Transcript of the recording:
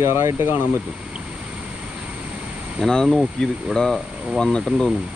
ക്ലിയറായിട്ട് കാണാൻ പറ്റും. ഞാനത് നോക്കിയത് ഇവിടെ വന്നിട്ടുണ്ടോന്നു.